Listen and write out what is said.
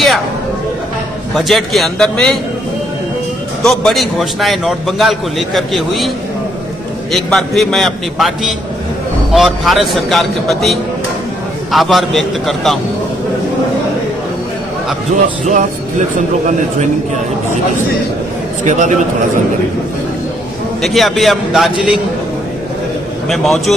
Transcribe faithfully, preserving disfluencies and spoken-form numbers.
Budget के अंदर में दो बड़ी घोषणाएं नॉर्थ बंगाल को लेकर के हुई। एक बार फिर मैं अपनी पार्टी और भारत सरकार के प्रति आभार व्यक्त करता हूं। आप जो जो आप तिलक चंद्रका ने ज्वाइनिंग किया है बीजेपी से, उसके बारे में थोड़ा जानकारी। देखिए, अभी हम दार्जिलिंग में मौजूद।